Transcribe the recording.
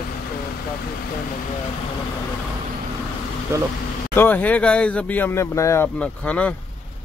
तो काफ़ी टाइम हो गया खाना खाने। चलो तो हे गाइस, अभी हमने बनाया अपना खाना।